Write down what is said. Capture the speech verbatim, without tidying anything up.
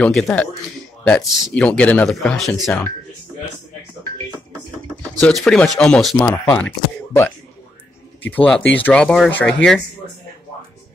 Don't get that. That's, you don't get another percussion sound. So it's pretty much almost monophonic. But if you pull out these drawbars right here,